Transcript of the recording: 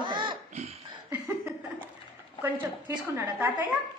కొంచెం తీసుకున్నాడా తాతయ్య?